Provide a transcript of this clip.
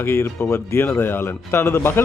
இருப்பவர் தீனதயாளன். தனது மகள்